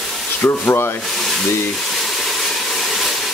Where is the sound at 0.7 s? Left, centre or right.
Left.